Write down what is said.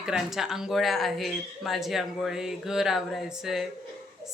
लेकरांच्या आंघोळ्या आहेत, माझी आंघोळ आहे, घर आवरायचं आहे.